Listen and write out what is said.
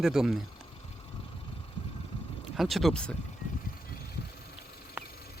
데도 없네요. 한 채도 없어요.